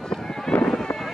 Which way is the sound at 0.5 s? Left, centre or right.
Left.